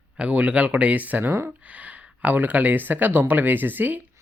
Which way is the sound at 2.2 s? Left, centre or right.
Right.